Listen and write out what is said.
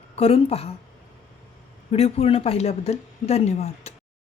करून पहा. व्हिडिओ पूर्ण पाहिल्याबद्दल धन्यवाद.